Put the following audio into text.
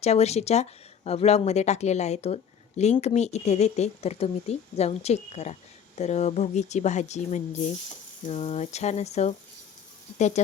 वर्षीच्या व्लॉगमध्ये टाकलेला आहे. तो लिंक मी इथे देते, तर तुम्ही ती जाऊन चेक करा. तर भोगीची भाजी म्हणजे छान असं त्याच्या.